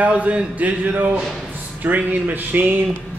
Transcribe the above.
Digital stringing machine.